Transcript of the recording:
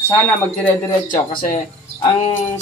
Sana magdire-diretso kasi ang